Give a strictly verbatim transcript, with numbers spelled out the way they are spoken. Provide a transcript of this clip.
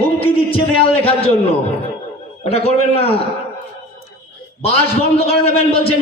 হুমকি দিচ্ছে দেয়াল লেখার জন্য, ওটা করবেন না। বাস বন্ধ করে দেবেন বলছেন।